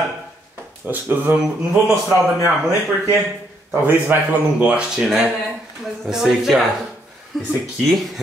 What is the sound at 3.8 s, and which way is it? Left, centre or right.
A man's voice, right.